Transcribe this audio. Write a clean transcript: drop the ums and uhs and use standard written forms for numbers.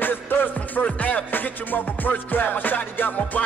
This thirst from First Ave, get your mother purse grab. My shotty got my body.